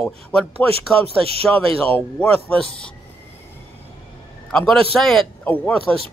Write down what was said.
When push comes to shove, he's a worthless, I'm going to say it, a worthless